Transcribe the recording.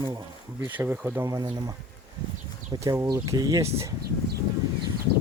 Ну, більше виходу в мене нема. Хоча вулики є.